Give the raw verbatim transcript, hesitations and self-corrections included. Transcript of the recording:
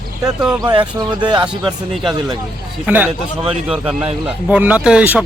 এটা তো একশোর মধ্যে আশি পার্সেন্টই কাজে লাগবে। শীতকালে তো সবারই দরকার না এগুলা। বন্যাতে এইসব।